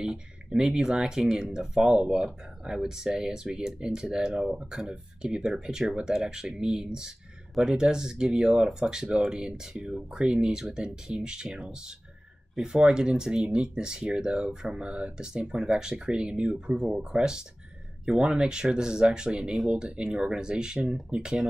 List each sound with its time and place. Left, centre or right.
0.0 s speech: centre